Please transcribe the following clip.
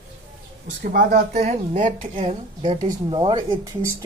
उसके बाद आते हैं NET-EN, that is norethistane।